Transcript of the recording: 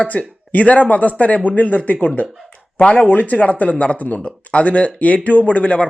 ഇതര മതസ്ഥരെ മുന്നിൽ നിർത്തിക്കൊണ്ട് പല ഒളിച്ചു കടത്തലും നടത്തുന്നുണ്ട്. അതിന് ഏറ്റവും ഒടുവിൽ അവർ